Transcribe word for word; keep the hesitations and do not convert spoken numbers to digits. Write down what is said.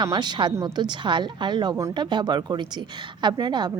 আমার স্বাদ মতো ঝাল আর লবণটা ব্যবহার করেছি। আপনারা আপনার।